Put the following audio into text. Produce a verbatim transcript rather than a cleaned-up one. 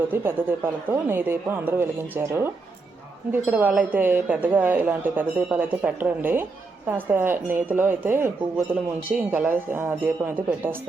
పెద్ద దీపాలతో నెయ్యి దీపం అందరూ వెలిగించారు. ఇంక ఇక్కడ వాళ్ళైతే పెద్దగా ఇలాంటి పెద్ద దీపాలు అయితే పెట్టరండి. కాస్త నేతిలో అయితే పువ్వుతులు ముంచి ఇంకా అలా దీపం అయితే పెట్టేస్తారు.